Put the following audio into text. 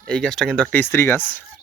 এই গাছটা কিন্তু একটা স্ত্রী গাছ।